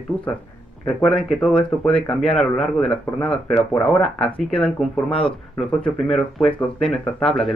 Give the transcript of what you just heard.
Tuzas. Recuerden que todo esto puede cambiar a lo largo de las jornadas, pero por ahora así quedan conformados los 8 primeros puestos de nuestra tabla de